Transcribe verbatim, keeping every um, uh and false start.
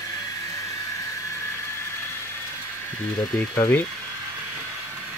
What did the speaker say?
Wieder D K W.